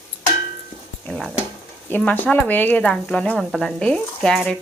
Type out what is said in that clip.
ఇలాగా ఈ మసాలా వేగే దాంట్లోనే ఉంటుందండి క్యారెట్.